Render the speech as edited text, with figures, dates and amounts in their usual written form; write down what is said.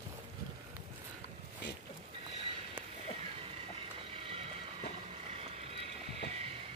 (no speech)